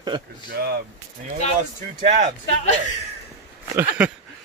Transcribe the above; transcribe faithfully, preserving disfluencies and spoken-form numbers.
Good job. And you only lost two tabs. Good job.